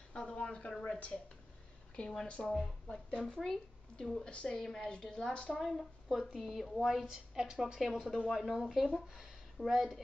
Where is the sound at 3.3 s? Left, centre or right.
Centre.